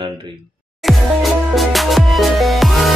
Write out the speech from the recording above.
நன்றி.